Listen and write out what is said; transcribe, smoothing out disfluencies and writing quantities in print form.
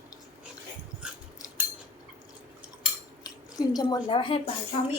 กินจะหมดแล้วให้ป๋าซ้ำอีก